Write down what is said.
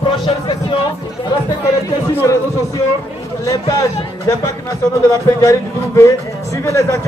Prochaine session, restez connectés sur nos réseaux sociaux, les pages des parcs nationaux de la Pendjari du W. Suivez les activités.